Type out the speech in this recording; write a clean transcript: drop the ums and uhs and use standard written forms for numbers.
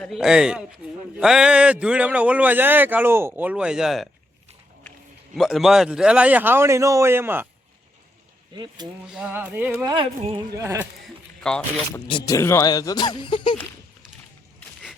એ એ ધૂળ હમણાં ઓલવા જાય, કાળો ઓલવાય જાય. બસ, એલા એ હાવણી ન હોય એમાં. એ પૂજા રે ભાઈ પૂજા. કાળિયો ઢીલો આયો છે.